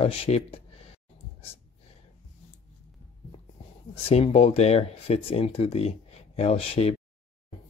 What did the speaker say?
L-shaped symbol there fits into the L-shaped.